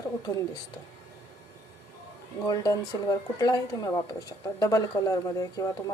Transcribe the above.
उठून दिसतो. Golden, silver कुठलाही तुम्ही वापरू शकता, डबल कलरमध्ये किंवा तुम्हाला.